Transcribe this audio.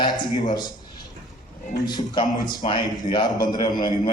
Tax givers, we should come with smile. ಯಾರು ಬಂದರೆ ಅವ್ರನ್ನ.